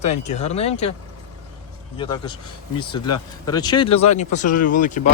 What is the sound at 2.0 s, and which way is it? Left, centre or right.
Speech, centre.